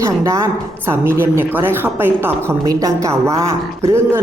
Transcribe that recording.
ทางด้านสาวมีเดียมเนี่ยก็ได้เข้าไปตอบคอมเมนต์ดังกล่าวว่า เรื่องเงิน